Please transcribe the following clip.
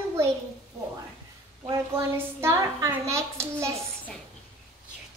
Waiting for? We're going to start our next lesson.